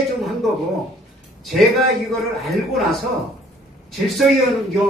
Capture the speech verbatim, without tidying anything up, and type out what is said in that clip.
좀 한 거고, 제가 이거를 알고 나서 질서유연.